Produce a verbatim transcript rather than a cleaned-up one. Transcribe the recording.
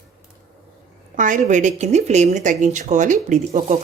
Oil వేడెక్కింది, ఫ్లేమ్ని తగ్గించుకోవాలి. ఇప్పుడు ఇది ఒక్కొక్క.